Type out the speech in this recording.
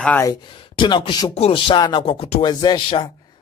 Hai, tunakushukuru sana kwa kutuwezesha.